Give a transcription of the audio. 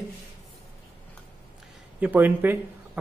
ये पॉइंट पे।